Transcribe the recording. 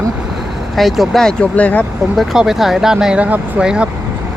ใครจบได้จบเลยครับ ผมไปเข้าไปถ่ายด้านในแล้วครับ สวยครับ